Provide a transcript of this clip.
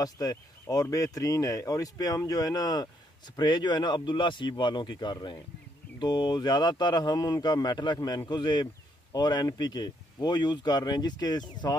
है और बेहतरीन है। और इस पर हम जो है ना स्प्रे जो है ना अब्दुल्ला सीब वालों की कर रहे हैं, तो ज़्यादातर हम उनका मेटलक मैनकोजेब और NPK वो यूज़ कर रहे हैं, जिसके साथ।